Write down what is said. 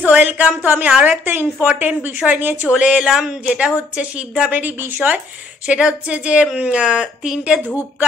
Welcome. তো আমি আরও একটা ইম্পর্টেন্ট বিষয় নিয়ে চলে এলাম, যেটা হচ্ছে শিবধামেরই বিষয়। সেটা হচ্ছে যে তিনটে ধূপ।